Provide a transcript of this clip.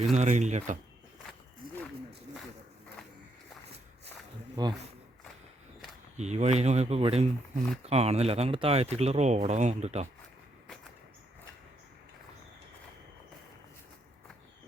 അറിയില്ല കേട്ടോ. അപ്പോൾ ഈ വഴിന് പോയപ്പോൾ ഇവിടെയും ഒന്നും കാണുന്നില്ല. അതങ്ങോട്ട് താഴത്തേക്കുള്ള റോഡാണ് കേട്ടോ.